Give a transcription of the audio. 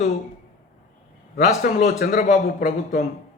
రాష్ట్రంలో చంద్రబాబు ప్రభుత్వం.